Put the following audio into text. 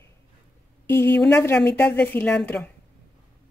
Y unas ramitas de cilantro.